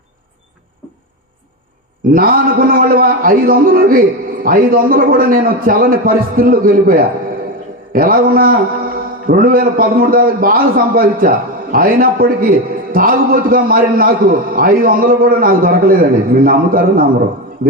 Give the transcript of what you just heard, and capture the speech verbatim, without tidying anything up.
నా అనుకున్న వాళ్ళు ఐదు వందలకి ఐదు వందలు కూడా నేను చల్లని పరిస్థితుల్లోకి వెళ్ళిపోయా. ఎలాగున్నా రెండు వేల పదమూడు దాకా బాగా సంపాదించా. అయినప్పటికీ తాగుబోతుగా మారిన నాకు ఐదు వందలు కూడా నాకు దొరకలేదండి. మీరు నమ్ముతారు నమ్మరు.